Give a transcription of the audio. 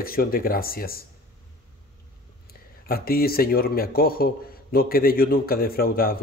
Acción de gracias. A ti, Señor, me acojo, no quede yo nunca defraudado.